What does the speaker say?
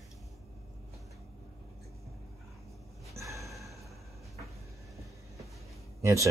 Nie.